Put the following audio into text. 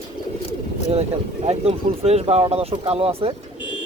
এই দেখেন একদম ফুল ফ্রেশ, 12টা দর্শক কালো আছে।